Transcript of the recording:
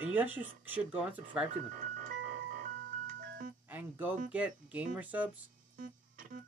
And you guys should go and subscribe to them. And go get GamerSupps.